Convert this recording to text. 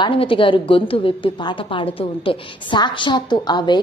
భానుమతి గారు గొంతు విప్పి పాట పాడుతూ ఉంటే సాక్షాత్తు ఆ.